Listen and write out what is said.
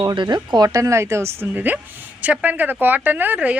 Border కాటన్లో అయితే వస్తుంది ఇది. చెప్పాను కదా, కాటన్.